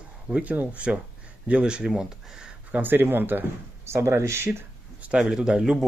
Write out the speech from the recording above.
Выкинул, все, делаешь ремонт. В конце ремонта собрали щит, вставили туда любой.